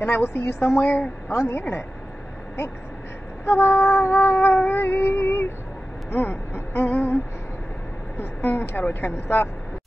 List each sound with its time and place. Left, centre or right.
0.0 s a woman's voice: left
1.6 s a woman's voice: left
3.4 s a woman's voice: left
4.6 s a woman's voice: left
8.2 s a woman's voice: left